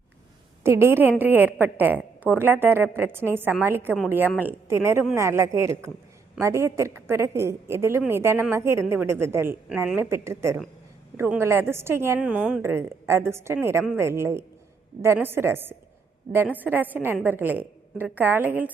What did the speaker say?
திடீரென்று ஏற்பட்ட பொருளாதார பிரச்சனை சமாளிக்க முடியாமல் திணறும் நாளாக இருக்கும். மதியத்திற்கு பிறகு எதிலும் நிதானமாக இருந்து விடுவதால் நன்மை பெற்றுத்தரும். இன்று உங்கள் அதிர்ஷ்ட எண் 3, அதிர்ஷ்ட நிறம் வெள்ளை. தனுசு ராசி. தனுசு ராசி நண்பர்களே, இன்று காலையில்